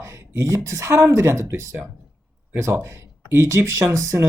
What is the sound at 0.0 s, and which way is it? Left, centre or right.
Speech, right.